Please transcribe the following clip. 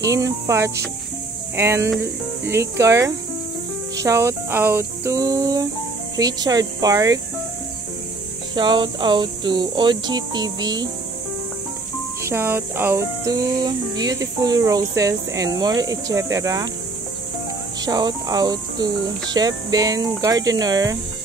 In Patch and Liquor. Shout out to Richard Park. Shout out to OGTV. Shout out to Beautiful Roses and more, etc. Shout out to Chef Ben Gardner.